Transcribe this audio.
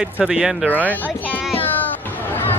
To the end, alright? Okay.